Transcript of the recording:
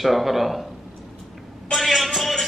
Hold on.